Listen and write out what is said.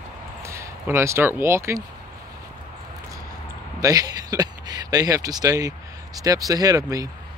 When I start walking, they have to stay steps ahead of me.